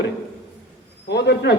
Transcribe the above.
ಹೋದ ವರ್ಷ.